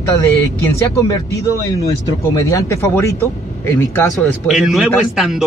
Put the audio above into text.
De quien se ha convertido en nuestro comediante favorito, en mi caso después de El nuevo